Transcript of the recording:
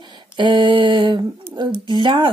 Для